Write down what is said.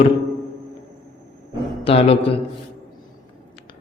Taluk.